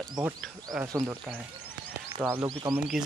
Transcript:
बहुत सुंदरता है। तो आप लोग भी कमेंट कीजिए।